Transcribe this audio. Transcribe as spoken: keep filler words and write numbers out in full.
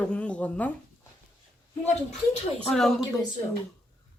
없는 것 같나? 뭔가 좀 푼처에 있을 것 같기도 아니, 아무것도 했어요. 없고.